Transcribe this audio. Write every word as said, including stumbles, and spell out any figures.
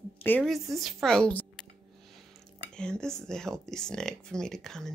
Berries is frozen. And this is a healthy snack for me to kind of